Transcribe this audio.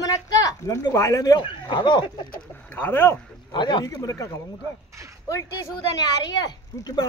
मुनक्का। लंडो भाई ले आओ। आगो। खा रहे हो? आजा। ठीक है, मुनक्का खवाऊं तो। उल्टी सूदन आ रही है। तू।